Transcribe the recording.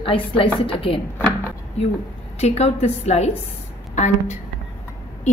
I slice it again. You take out the slice and